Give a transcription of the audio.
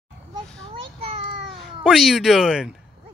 What are you doing?